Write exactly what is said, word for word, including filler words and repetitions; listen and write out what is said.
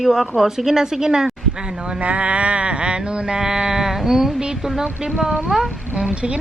Ako. Sige na, sige na. Ano na, ano na. Mm, dito lang si mama. Mm, sige.